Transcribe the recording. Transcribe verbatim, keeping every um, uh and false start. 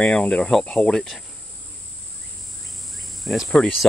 It'll help hold it. And it's pretty solid.